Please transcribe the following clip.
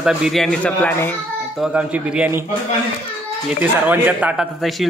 आता बिर्याणीचा प्लॅन आहे. तो बघा आमची बिर्याणी येते सर्वांच्या ताटात तशी.